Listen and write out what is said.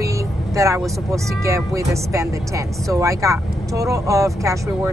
That I was supposed to get with a spend the 10. So I got total of cash rewards.